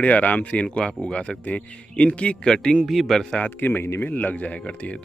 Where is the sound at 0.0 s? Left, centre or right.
Left.